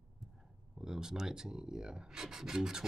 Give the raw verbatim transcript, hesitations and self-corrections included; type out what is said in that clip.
Well, that was nineteen, yeah. Do twenty.